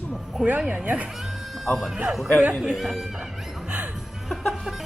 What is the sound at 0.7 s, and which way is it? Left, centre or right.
Speech, right.